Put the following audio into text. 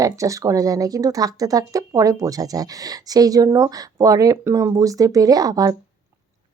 Adjust করা যায় না, কিন্তু থাকতে থাকতে পরে বোঝা যায়। সেই জন্য পরে বুঝতে পেরে আবার।